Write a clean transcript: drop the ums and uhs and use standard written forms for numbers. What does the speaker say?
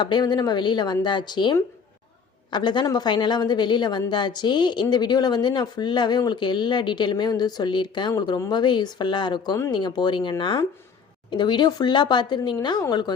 அப்படியே வந்து நம்ம வெளியில் வந்தாச்சு. அவ்வளோதான், நம்ம ஃபைனலாக வந்து வெளியில் வந்தாச்சு. இந்த வீடியோவில் வந்து நான் ஃபுல்லாகவே உங்களுக்கு எல்லா டீட்டெயிலுமே வந்து சொல்லியிருக்கேன். உங்களுக்கு ரொம்பவே யூஸ்ஃபுல்லாக இருக்கும் நீங்கள் போகிறீங்கன்னா. இந்த வீடியோ ஃபுல்லாக பார்த்துருந்தீங்கன்னா உங்களுக்கு.